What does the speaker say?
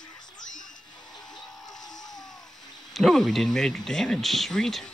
No, but we did major damage. Sweet.